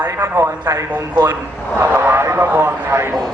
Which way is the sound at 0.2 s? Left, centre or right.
Right.